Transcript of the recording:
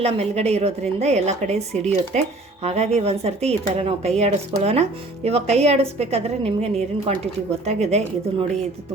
ಎಲ್ಲ ಮೇಲ್ಗಡೆ ಇರೋದ್ರಿಂದ ಎಲ್ಲ ಕಡೆ ಸಿಡಿಯುತ್ತೆ. ಹಾಗಾಗಿ ಒಂದು ಸರ್ತಿ ಈ ಥರ ನಾವು ಕೈ ಆಡಿಸ್ಕೊಳ್ಳೋಣ. ಇವಾಗ ಕೈ ಆಡಿಸ್ಬೇಕಾದ್ರೆ ನಿಮಗೆ ನೀರಿನ ಕ್ವಾಂಟಿಟಿ ಗೊತ್ತಾಗಿದೆ. ಇದು ನೋಡಿ, ಇದು.